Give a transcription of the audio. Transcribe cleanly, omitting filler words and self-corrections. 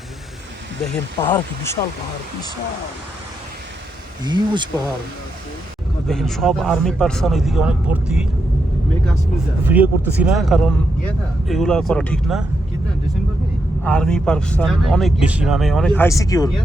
দেখেন পাহাড় কি বিশাল পাহাড়, বিশাল হিউজ পাহাড়। দেখেন সব আর্মি পার্সন এদিকে অনেক ভর্তি। ভিডিও করতেছি না, কারণ এগুলা করা ঠিক না। আর্মি পার্সন অনেক বেশি, মানে অনেক হাই সিকিউর।